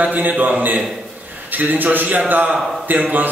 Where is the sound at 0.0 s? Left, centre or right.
Right.